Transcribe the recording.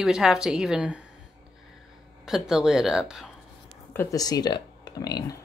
You would have to even put the lid up, put the seat up, I mean.